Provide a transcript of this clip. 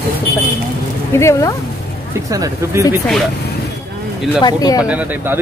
Super. இது எவ்வளோ? 650 rupees கூட. இல்ல, போட்டோ பட்டியாலா டைப் தான். அது.